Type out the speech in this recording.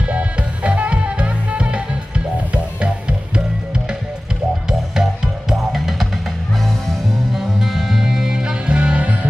(no speech)